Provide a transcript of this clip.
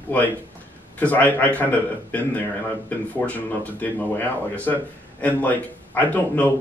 Like, because I kind of have been there, and I've been fortunate enough to dig my way out, like I said. And, like, I don't know.